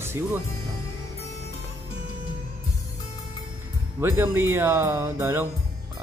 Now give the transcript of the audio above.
Xíu luôn. Với cái âm ly đời lông.